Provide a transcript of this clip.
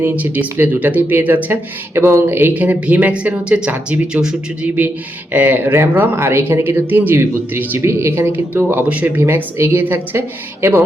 Inch display দুটাতেই পেয়ে যাচ্ছেন। এবং এইখানে ভিম্যাক্সের হচ্ছে 4 GB 64 GB RAM ROM, আর এখানে কিন্তু 3 GB 32 GB. এখানে কিন্তু অবশ্যই ভিম্যাক্স এগিয়ে থাকছে। এবং